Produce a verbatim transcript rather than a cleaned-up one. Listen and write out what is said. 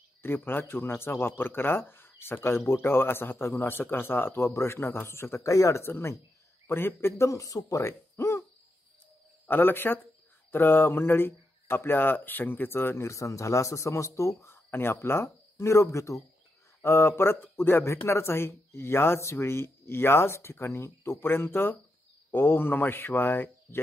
त्रिफळा चूर्णाचा वापर करा. सकाळ बोटावर असं हातात घेऊन असं कसा अथवा ब्रशनं घासू शकता, काही अडचण नाही, पण हे एकदम सुपर आहे. आलं लक्षात? तर मंडळी, आपल्या शंकेचं निरसन झालं असं समजतो आणि आपला निरोप घेतो. परत उद्या भेटणारच आहे याच वेळी याच ठिकाणी. तोपर्यंत ओम नमः शिवाय. जय.